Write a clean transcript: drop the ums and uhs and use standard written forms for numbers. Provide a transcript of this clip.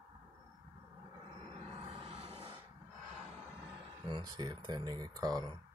Let's see if that nigga caught him.